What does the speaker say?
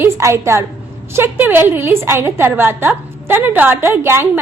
అవుతాడు. శక్తివేల్ రిలీజ్ అయిన తర్వాత తన డాటర్ గ్యాంగ్.